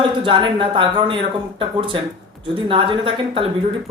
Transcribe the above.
হয়তো জানেন না, তার কারণে এরকমটা করছেন। যদি না জেনে থাকেন তাহলে ভিডিওটি